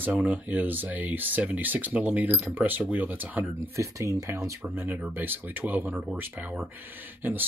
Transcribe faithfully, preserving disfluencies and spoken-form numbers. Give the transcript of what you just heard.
Zona is a seventy-six millimeter compressor wheel that's a hundred fifteen pounds per minute, or basically twelve hundred horsepower. And the